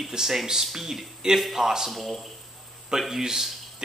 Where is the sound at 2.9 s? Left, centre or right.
Centre.